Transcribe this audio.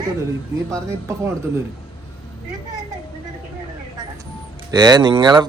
നീ പറഞ്ഞ ഇപ്പൊ ഫോൺ എടുത്തോണ്ട് വരും. നിങ്ങളെ.